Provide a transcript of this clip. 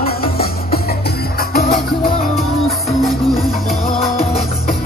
Hatıranı sığdırmaz.